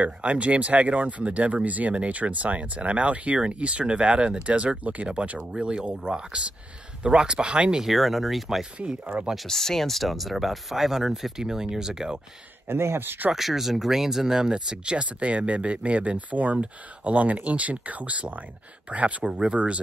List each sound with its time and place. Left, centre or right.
0.0 s speech: right
0.5 s speech: right
5.6 s speech: right
7.8 s speech: centre
8.7 s speech: right
9.5 s speech: centre
11.3 s speech: right
13.3 s speech: centre; by 15.0 s right
15.0 s speech: right
19.2 s speech: right
19.5 s speech: right